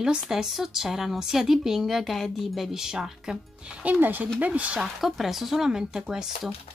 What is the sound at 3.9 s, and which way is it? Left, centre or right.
Speech, right.